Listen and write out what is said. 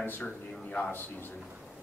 Uncertainty in the off season.